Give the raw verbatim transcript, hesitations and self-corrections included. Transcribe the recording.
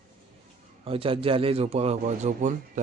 आमची आजी आले झोपा झोपून.